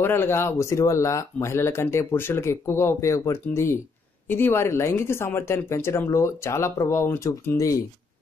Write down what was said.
ఓవరాల్గా ఉసిరి వల్ల మహిళల కంటే పురుషులకు ఎక్కువగా ఉపయోగపడుతుంది. ఇది వారి లైంగిక సామర్థ్యాన్ని పెంచడంలో చాలా ప్రభావం చూపుతుంది.